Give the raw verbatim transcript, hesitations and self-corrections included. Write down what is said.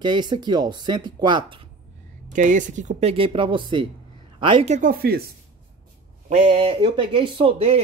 Que é esse aqui, ó, cento e quatro. Que é esse aqui que eu peguei pra você. Aí o que que eu fiz? É, eu peguei e soldei.